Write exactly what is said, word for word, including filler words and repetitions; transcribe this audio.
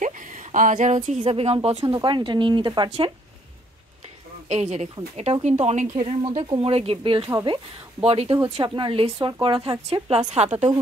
যারা হচ্ছে hijabi gown পছন্দ করেন এটা নিয়ে নিতে পারছেন। এই যে দেখুন, এটাও কিন্তু অনেক ঘেরের মধ্যে, কোমরে বেল্ট হবে, বডিতে হচ্ছে আপনার লেস ওয়ার্ক করা থাকছে, প্লাস হাতাতেও।